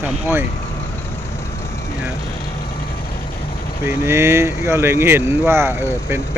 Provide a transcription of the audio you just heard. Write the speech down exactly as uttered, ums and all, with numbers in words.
ทำอ้อย เนี่ย ปีนี้ก็เล็งเห็นว่าเออเป็น